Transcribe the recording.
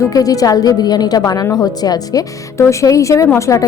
2 KG চাল দিয়ে বিরিয়ানিটা বানানো হচ্ছে আজকে, তো সেই হিসেবে মশলাটা।